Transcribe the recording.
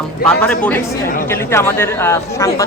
বারবারে বলি, ইটালিতে আমাদের সাংবাদিক।